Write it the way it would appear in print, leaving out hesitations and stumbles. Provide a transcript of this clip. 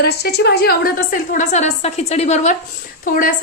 रश्श्याची भाजी आवडत असेल, थोडासा रस्सा खिचडी बरोबर थोडासा.